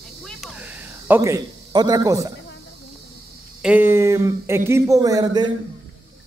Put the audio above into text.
Ok, otra cosa. Equipo verde.